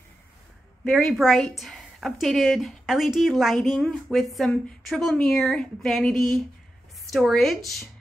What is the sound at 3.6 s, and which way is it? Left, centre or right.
A woman's voice, centre.